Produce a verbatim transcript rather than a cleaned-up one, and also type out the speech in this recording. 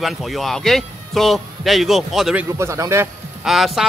One for you, okay? So there you go. All the red groupers are down there. Uh,